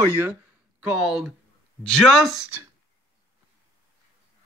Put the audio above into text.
You called Just.